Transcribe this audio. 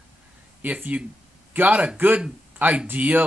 If you got a good idea